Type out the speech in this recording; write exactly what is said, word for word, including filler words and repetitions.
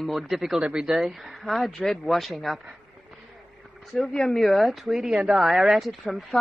More difficult every day. I dread washing up. Sylvia Muir, Tweedy and I are at it from five.